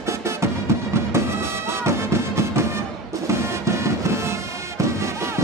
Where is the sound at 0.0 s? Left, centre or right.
Right.